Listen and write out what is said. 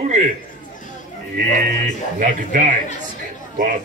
I na Gdańsk.